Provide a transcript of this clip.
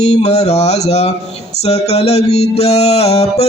भीमराजा सकल विद्या.